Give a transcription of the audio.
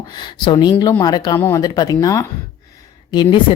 So நீங்களும் மறக்காமல் வந்துட்டு பார்த்திங்கன்னா கிண்டி.